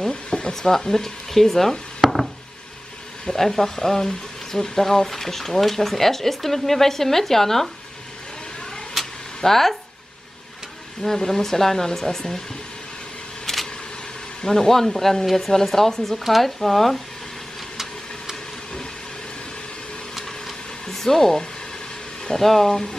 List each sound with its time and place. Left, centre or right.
0.1 s a sound: left
0.6 s speech: centre
3.3 s speech: centre
9.0 s a sound: centre
9.4 s speech: centre
11.1 s speech: centre
13.5 s vehicle: centre
14.4 s speech: centre
20.2 s vehicle: centre
20.8 s speech: centre